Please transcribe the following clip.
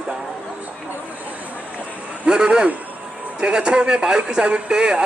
여러분, 제가 처음에 마이크 잡을 때.